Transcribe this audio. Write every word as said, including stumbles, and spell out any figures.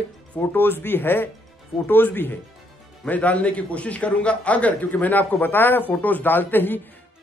Photos भी है, photos भी है, मैं डालने की कोशिश करूंगा अगर, क्योंकि मैंने आपको बताया है फोटोज डालते ही।